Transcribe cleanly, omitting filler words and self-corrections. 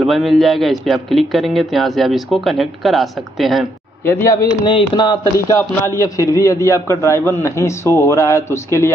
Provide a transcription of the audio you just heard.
मिल जाएगा, इस पर आप क्लिक करेंगे तो यहाँ से आप इसको कनेक्ट करा सकते हैं। यदि आपने इतना तरीका अपना लिया फिर भी यदि आपका ड्राइवर नहीं शो हो रहा है तो उसके लिए।